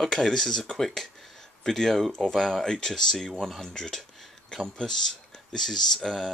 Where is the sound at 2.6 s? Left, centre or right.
Centre.